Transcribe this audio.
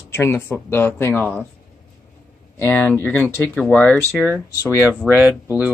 Turn the thing off. And you're going to take your wires here. So we have red, blue,